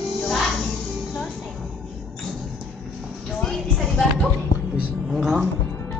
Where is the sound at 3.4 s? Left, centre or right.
Centre.